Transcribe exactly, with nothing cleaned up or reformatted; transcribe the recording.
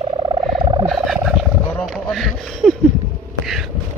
Rokokan.